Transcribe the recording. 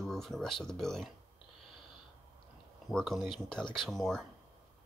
The roof and the rest of the building. Work on these metallics some more.